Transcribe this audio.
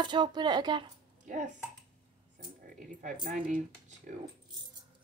Have to open it again. Yes. 75, 85, 92.